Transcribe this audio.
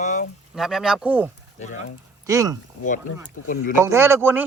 หยาบหยาบหยาบคู่ เดี๋ยว จริง วอดนะทุกคนอยู่ ของแท้เลยคู่นี้